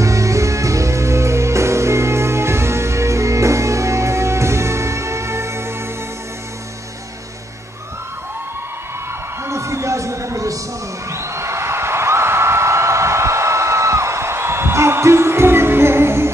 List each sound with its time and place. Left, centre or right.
0.0 s music: right
9.5 s music: right
11.1 s a sound: right